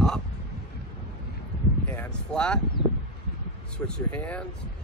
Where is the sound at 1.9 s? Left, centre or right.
Centre.